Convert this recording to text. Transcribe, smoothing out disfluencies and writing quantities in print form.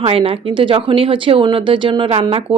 হয় না, কিন্তু যখনই হচ্ছে অন্যদের জন্য রান্না।